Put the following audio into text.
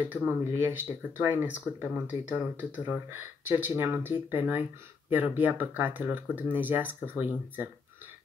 Tu mă miluiește, că Tu ai născut pe Mântuitorul tuturor, Cel ce ne-a mântuit pe noi de robia păcatelor cu dumnezeiască voință.